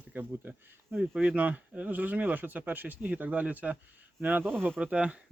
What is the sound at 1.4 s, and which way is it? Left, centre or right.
Speech, right.